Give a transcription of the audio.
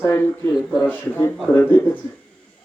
হুসাইনকে তারা শহীদ করে দিয়েছে।